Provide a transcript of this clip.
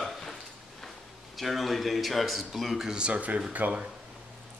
Generally, DaneTrax is blue because it's our favorite color.